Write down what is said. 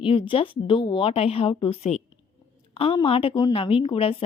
You just do what I have to say. ఆ మాటకు నవీన్ కూడా.